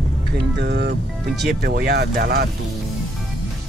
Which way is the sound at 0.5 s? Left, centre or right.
Right.